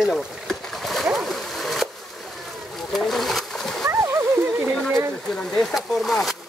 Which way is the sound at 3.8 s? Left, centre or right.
Right.